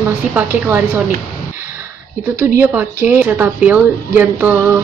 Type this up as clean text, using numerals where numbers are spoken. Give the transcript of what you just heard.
Masih pakai Clarisonic. Itu tuh dia pakai Cetaphil Gentle